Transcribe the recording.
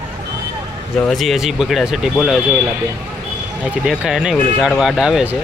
જો હજી હજી બગડ્યા છટી બોલાવે. જો એલા બેન, અહીંથી દેખાય નહીં, ઓલું ઝાડવા આડા આવે છે.